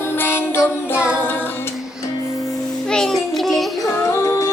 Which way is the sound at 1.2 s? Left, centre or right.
Left.